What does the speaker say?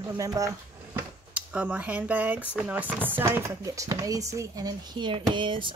Remember, my handbags, they're nice and safe. I can get to them easy. And in here is,